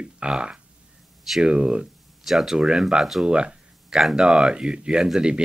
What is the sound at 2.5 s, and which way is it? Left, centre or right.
Speech, centre.